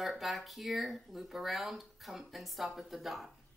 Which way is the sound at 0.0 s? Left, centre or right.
Centre.